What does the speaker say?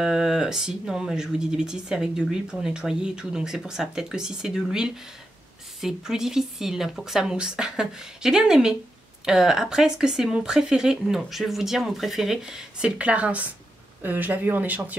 Si, non, mais je vous dis des bêtises, c'est avec de l'huile pour nettoyer et tout. Donc c'est pour ça, peut-être que si c'est de l'huile, c'est plus difficile pour que ça mousse. J'ai bien aimé. Après, est-ce que c'est mon préféré? Non, je vais vous dire, mon préféré, c'est le Clarins. Je l'avais eu en échantillon.